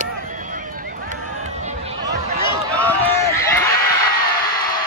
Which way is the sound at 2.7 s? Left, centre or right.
Centre.